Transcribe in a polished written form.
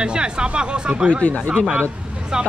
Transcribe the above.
现在300块，也不一定啦，一定买得。